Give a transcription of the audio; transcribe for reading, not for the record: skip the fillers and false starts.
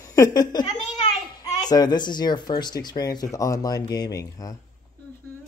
I mean, I So this is your first experience with online gaming, huh? Mm-hmm.